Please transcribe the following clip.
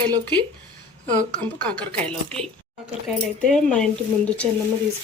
కాకరకాయలోకి కాకరకాయలు అయితే మా ఇంటి ముందు చెన్నమ్మ.